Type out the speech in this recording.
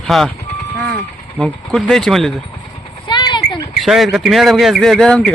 हा. हा. मग कुठं द्यायची म्हणले तर? शाळेत. शाळेत का? ती मॅडम गॅस दे द्या.